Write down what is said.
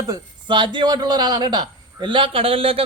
സജീവമായിട്ടുള്ള ഒരാളാണ് കേട്ടാ. എല്ലാ കടകളിലൊക്കെ.